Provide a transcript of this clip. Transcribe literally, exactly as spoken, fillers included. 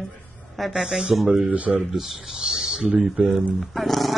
Hi, baby. Somebody decided to sleep in.